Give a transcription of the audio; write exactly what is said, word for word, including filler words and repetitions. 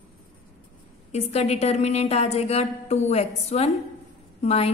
इसका डिटर्मिनेंट आ जाएगा two x one minus.